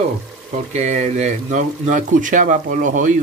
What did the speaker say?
Porque no escuchaba por los oídos.